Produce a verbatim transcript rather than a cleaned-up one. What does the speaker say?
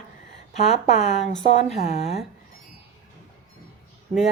พระปางซ่อนหา เนื้อ